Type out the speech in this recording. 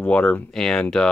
Water, and